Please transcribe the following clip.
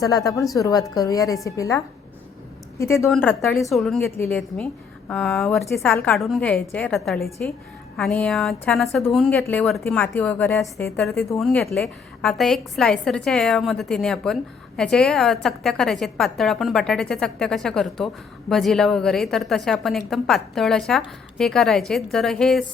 चला आता आपण सुरुवात करूया रेसिपीला. इथे दोन रताळी सोलून घेतलेली आहेत मी. वरची साल काढून घ्यायची आहे रताळीची आणि छान असं धुवून घेतले. वरती माती वगैरे असते तर ते धुवून घेतले. आता एक स्लायसरच्या मदतीने आपण ह्याचे चकत्या करायचे आहेत पातळ. आपण बटाट्याच्या चकत्या कशा करतो भजीला वगैरे, तर तशा आपण एकदम पातळ अशा हे करायचे. जर हे